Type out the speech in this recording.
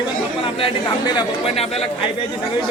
पप्पा आपल्यासाठी थांबलेला, पप्पांनी आपल्याला खाय प्यायची सगळी.